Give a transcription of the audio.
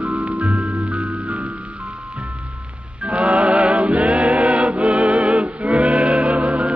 I'll never thrill.